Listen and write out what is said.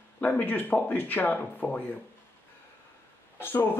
Let me just pop this chart up for you. So